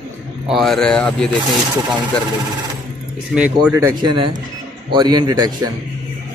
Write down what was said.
और अब ये देखें इसको काउंट कर लेगी। इसमें एक और डिटेक्शन है, ओरियन डिटेक्शन।